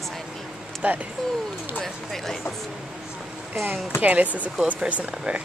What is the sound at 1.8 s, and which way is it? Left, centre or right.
Speech, centre.